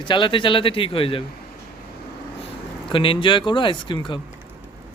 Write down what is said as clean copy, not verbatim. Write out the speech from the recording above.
চালাতে চালাতে ঠিক হয়ে যাবে। এখন এনজয় করো, আইসক্রিম খাও।